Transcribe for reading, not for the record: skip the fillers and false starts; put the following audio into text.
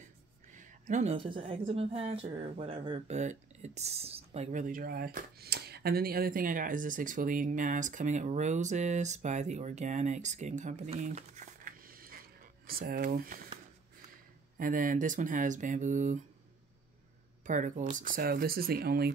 I don't know if it's an eczema patch or whatever, but it's like really dry. And then the other thing I got is this exfoliating mask, Coming Up Roses by the Organic Skin Company. So, and then this one has bamboo particles. So this is the only